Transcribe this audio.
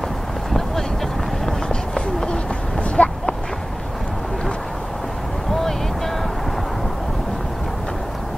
どこで行った？おーい、ゆうちゃん。